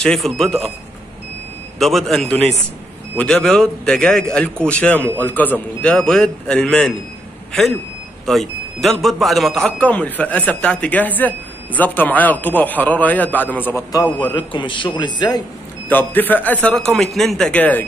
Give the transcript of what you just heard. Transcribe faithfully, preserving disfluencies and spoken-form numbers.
شايف البيض اهو، ده بيض اندونيسي، وده بيض دجاج الكوشامو القزمو، وده بيض الماني. حلو. طيب ده البيض بعد ما اتعقم، الفقاسه بتاعتي جاهزة، ظابطة معايا رطوبة وحرارة اهيت بعد ما ظبطتها ووريتكم الشغل إزاي. طب دي فقاسه رقم اتنين دجاج.